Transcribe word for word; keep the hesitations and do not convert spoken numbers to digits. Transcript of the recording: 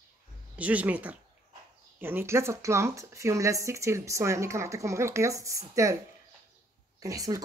جوج متر، يعني ثلاثة طلامط فيهم لاستيك تيلبسوها. يعني كنعطيكم غير القياس السداري، كنحسب لكم.